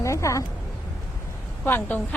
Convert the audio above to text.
เลยค่ะ กวางตรง